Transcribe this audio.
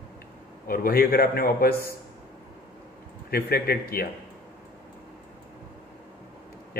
और वही अगर आपने वापस रिफ्लेक्टेड किया।